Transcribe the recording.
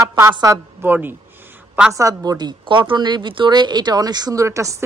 5 হাত বডি, 5 হাত বডি কটনের ভিতরে। এটা অনেক সুন্দর একটা।